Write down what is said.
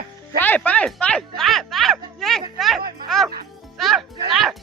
ไป ไป ไป ตา ตา ยิง ยิง เอา ตา ตา